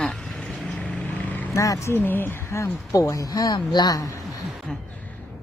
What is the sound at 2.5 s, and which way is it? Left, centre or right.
Speech, left.